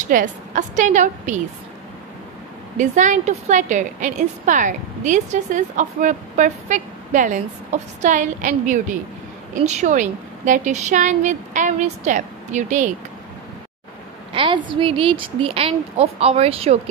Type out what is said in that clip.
Dress a standout piece. Designed to flatter and inspire, these dresses offer a perfect balance of style and beauty, ensuring that you shine with every step you take. As we reach the end of our showcase,